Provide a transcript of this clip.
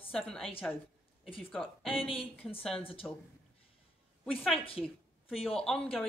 780 if you've got any concerns at all. We thank you for your ongoing